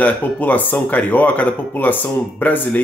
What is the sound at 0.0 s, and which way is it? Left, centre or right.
Speech, left.